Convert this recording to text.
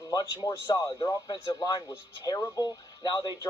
Much more solid. Their offensive line was terrible. Now they